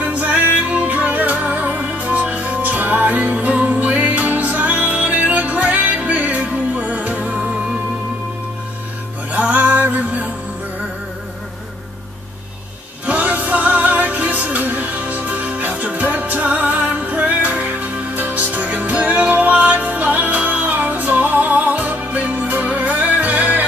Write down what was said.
And curves, trying her wings out in a great big world. But I remember butterfly kisses after bedtime prayer, sticking little white flowers all up in her hair.